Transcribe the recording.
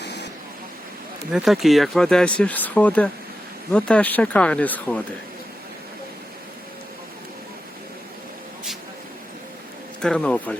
Не такі, як в Одесі сходи, але теж шикарні сходи. В Тернополі.